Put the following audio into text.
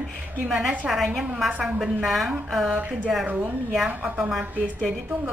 Gimana caranya memasang benang ke jarum yang otomatis. Jadi tuh nggak